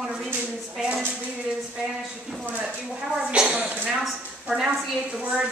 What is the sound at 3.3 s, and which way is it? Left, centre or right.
A woman's voice, centre.